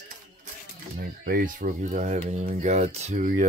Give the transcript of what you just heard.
Make base rookies I haven't even got to yet.